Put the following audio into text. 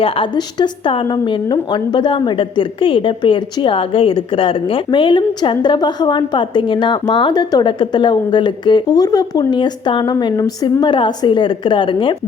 அதிர்ஷ்டஸ்தானம் என்னும் 9ஆம் இடத்திற்கு இடப்பெயர்ச்சி ஆக இருக்கிறாருங்க. மேலும் சந்திர பகவான் பார்த்தீங்கன்னா மாத தொடக்கத்துல உங்களுக்கு பூர்வ புண்ணிய ஸ்தானம் என்னும் சிம்ம ராசியில இருக்கிறாருங்க.